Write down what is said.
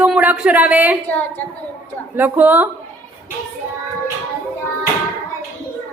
મૂળાક્ષર આવે? લખો.